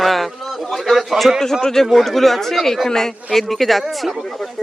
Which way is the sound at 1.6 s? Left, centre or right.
Centre.